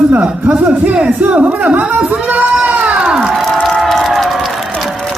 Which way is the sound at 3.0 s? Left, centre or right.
Centre.